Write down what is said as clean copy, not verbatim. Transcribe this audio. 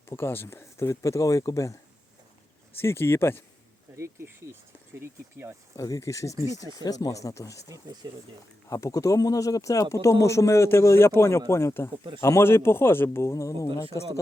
Покажемо. То від Петрової кобили. Скільки її, Петь? Рік і 6 чи рік і 5. Рік і 6 місяців. Квітні Фес моцна теж. Квітні сіроди. А по котрому воно жеребце, а по тому, що ми. Я поняв, та. А може і похоже, бо воно, ну, вона якась така.